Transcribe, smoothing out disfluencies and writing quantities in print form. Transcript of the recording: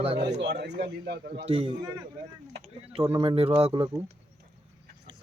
అలాగే ఇట్టి టోర్నమెంట్ నిర్వాహకులకు.